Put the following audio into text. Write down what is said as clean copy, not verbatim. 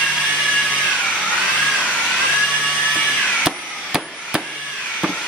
(no speech)